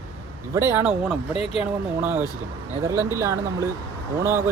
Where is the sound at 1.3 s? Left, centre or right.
Centre.